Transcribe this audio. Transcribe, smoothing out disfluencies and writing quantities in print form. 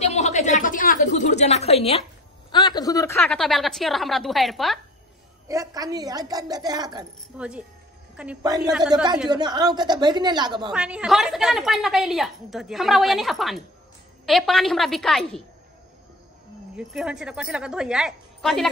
मुँह के जना कथी आँख धुधुर जना खैने, आँख धुधुर खा के तब आयल के छेड़ हमरा दुहारि पर। ए कनी है कन बेटे है कन भौजी कनी पानी लके दोकान दियो ना, आऊं के त भगने लागब। पानी घर से केना ने पानी लके एलिया? हमरा ओया नहीं है पानी, ए पानी हमरा बिकाई ही। ये केहन छै त कथि लके धोइयै? कथि?